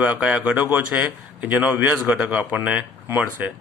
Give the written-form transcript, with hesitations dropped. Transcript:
કયા ઘટકો છે કે જેનો વ્યસ્ત ઘટક આપણને મળશે.